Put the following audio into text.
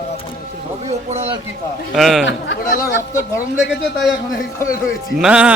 সবই ওপরওয়ালার কৃপা। হ্যাঁ, ওপরওয়ালা রক্ত গরম রেখেছে, তাই এখন এইভাবে রয়েছে। না।